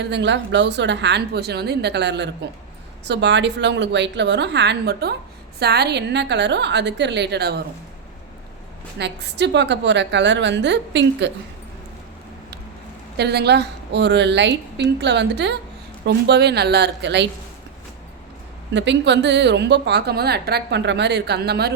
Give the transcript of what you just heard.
தெரியுதுங்களா? ப்ளவுஸோட hand portion வந்து இந்த கலரில் இருக்கும். ஸோ பாடி ஃபுல்லாக உங்களுக்கு ஒயிட்டில் வரும். ஹேண்ட் மட்டும் சாரீ என்ன கலரோ அதுக்கு ரிலேட்டடாக வரும். நெக்ஸ்ட்டு பார்க்க போகிற கலர் வந்து பிங்க்கு. தெரியுதுங்களா? ஒரு லைட் பிங்க்கில் வந்துட்டு ரொம்பவே நல்லா இருக்குது. லைட் இந்த பிங்க் வந்து ரொம்ப பார்க்கும் போது அட்ராக்ட் பண்ணுற மாதிரி இருக்குது. அந்த மாதிரி.